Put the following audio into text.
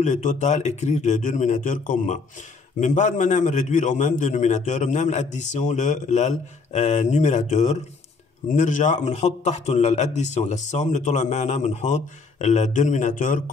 Le total, écrire le dénominateur commun. من بعد ما نعمل réduire au même dénominateur، بنعمل addition لل numérateur، بنرجع بنحط تحتهم لل addition لل somme اللي طلع معنا، بنحط ال dénominateur.